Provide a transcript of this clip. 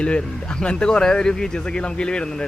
വരുന്നുണ്ട്. അങ്ങനത്തെ കുറേ ഒരു ഫീച്ചേഴ്സൊക്കെ നമുക്ക് ഇതിൽ വരുന്നുണ്ട്.